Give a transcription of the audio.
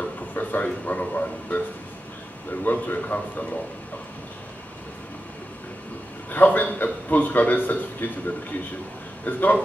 A professor in one of our universities that we want to enhance the law. Having a postgraduate certificate in education is not